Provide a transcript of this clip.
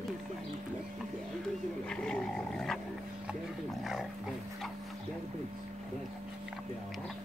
Derbeis, Derbeis, Derbeis, Bearbeitet.